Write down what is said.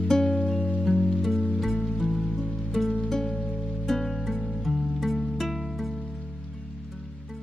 (no speech)